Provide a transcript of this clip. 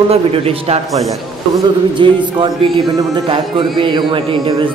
ভিডিওটি স্টার্ট করা যাক। তো বন্ধু, তুমি যেই স্কোয়াড বিট ইভেন্টের মধ্যে টাইপ করবে এরকম একটা ইন্টারফেস।